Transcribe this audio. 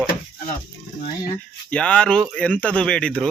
ಯಾರು ಎಂಥದ್ದು ಬೇಡಿದ್ರು.